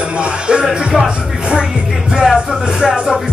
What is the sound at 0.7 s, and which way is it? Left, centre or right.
Music, centre.